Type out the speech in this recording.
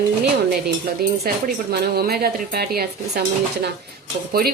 అన్నీ ఉన్నాయి దీంట్లో. దీనికి సరిపడి ఇప్పుడు మనం ఒమేగా 3 ఫ్యాటీ యాసిడ్కి సంబంధించిన ఒక పొడి.